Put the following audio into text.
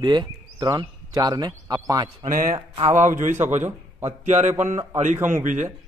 2, 3, 4 અને આ 5. અને આ વાવ જોઈ શકો છો, અત્યારે પણ અડીખમ ઊભી છે.